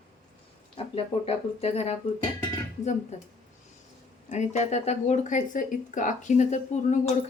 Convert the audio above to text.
आपल्या पोटापुरत्या घरापुरत्या जमतात. आणि त्यात आता गोड खायचं इतकं आखीनं तर पूर्ण गोड.